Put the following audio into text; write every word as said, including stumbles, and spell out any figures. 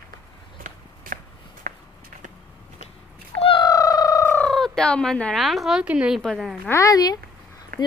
Oh, tengo más naranjos que no le importan a nadie.